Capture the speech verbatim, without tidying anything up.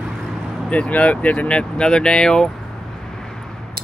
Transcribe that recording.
There's another, there's another nail.